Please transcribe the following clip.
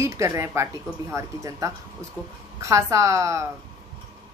Lead कर रहे हैं पार्टी को, बिहार की जनता उसको खासा।